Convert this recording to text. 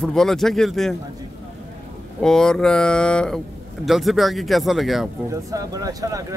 Football अच्छा खेलते हैं। और जलसे पे आके कैसा लगा आपको? जलसा बड़ा अच्छा लग रहा है।